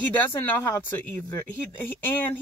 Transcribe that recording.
He doesn't know how to either. He